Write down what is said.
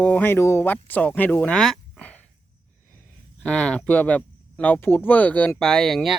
ให้ดูวัดศอกให้ดูนะ เพื่อแบบเราพูดเวอร์เกินไปอย่างเงี้ย